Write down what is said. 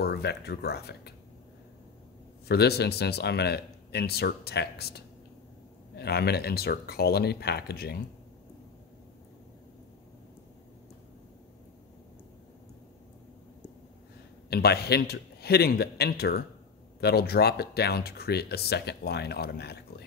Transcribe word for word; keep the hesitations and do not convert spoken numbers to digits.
Or a vector graphic. For this instance, I'm gonna insert text, and I'm gonna insert colony packaging. And by hint, hitting the enter, that'll drop it down to create a second line automatically.